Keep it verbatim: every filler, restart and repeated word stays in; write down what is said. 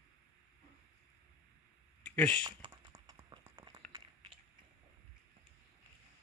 よし。